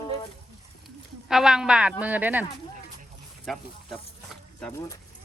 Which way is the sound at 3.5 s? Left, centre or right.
Centre.